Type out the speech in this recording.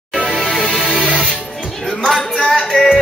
Le matin.